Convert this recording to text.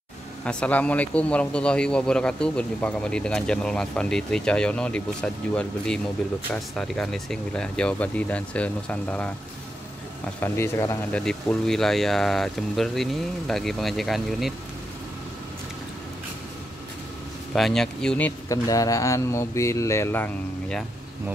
Assalamualaikum warahmatullahi wabarakatuh. Berjumpa kembali dengan channel Mas Fandi Tricahyono di pusat jual beli mobil bekas tarikan leasing wilayah Jawa Bali dan senusantara. Mas Fandi sekarang ada di pool wilayah Jember ini, lagi pengecekan unit. Banyak unit kendaraan mobil lelang ya.